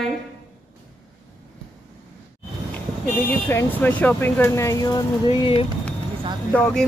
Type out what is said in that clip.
ये देखिए फ्रेंड्स, मैं शॉपिंग करने आई हूँ और मुझे ये डॉगी।